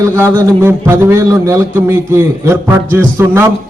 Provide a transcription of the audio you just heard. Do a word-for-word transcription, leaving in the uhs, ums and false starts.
కాదని మేము పదివేలు నెలకి మీకు ఏర్పాటు చేస్తున్నాం.